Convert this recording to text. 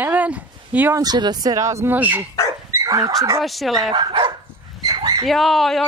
Neven i on će da se razmnoži. Znači, baš je lepo. Jao,